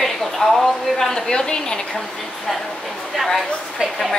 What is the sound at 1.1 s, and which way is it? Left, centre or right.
Speech, centre.